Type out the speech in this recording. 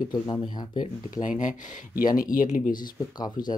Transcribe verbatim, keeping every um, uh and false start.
की तुलना में यहाँ पे डिक्लाइन है, यानी ईयरली बेसिस पे काफ़ी ज़्यादा।